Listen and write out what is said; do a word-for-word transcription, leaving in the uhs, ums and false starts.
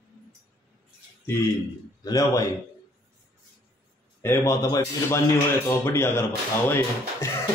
तीन। ले भाई एक बात है भाई, मेहरबानी होए तो बढ़िया घर बताओ भाई।